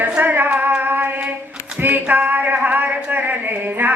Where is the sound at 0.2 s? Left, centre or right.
Right.